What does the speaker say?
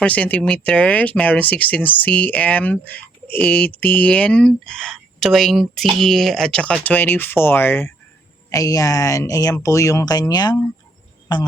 Centimeters, meron 16 cm, 18, 20, at saka 24. Ayan. Ayan po yung kanyang mga